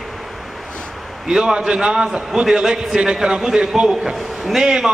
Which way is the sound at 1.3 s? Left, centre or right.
Centre.